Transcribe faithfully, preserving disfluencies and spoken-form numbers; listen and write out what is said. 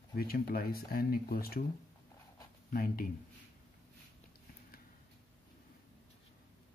Which implies n equals to nineteen.